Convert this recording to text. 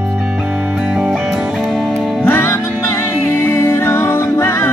I'm the man on the mountain.